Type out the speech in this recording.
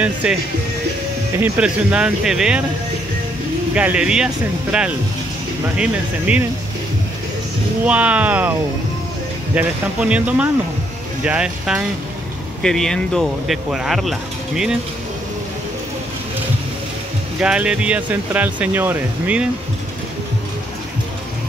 Es impresionante ver Galería Central. Imagínense, miren. ¡Wow! Ya le están poniendo mano. Ya están queriendo decorarla. Miren. Galería Central, señores. Miren.